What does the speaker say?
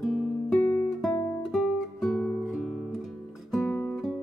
(no speech)